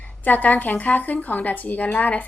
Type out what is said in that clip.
จากการแข็งค่าขึ้นของดัชนีดอลลาร์และ